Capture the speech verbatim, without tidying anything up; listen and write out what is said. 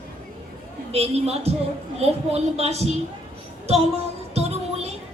বেণীমাধব মোহন বাঁশি তমাল তরুমূলে।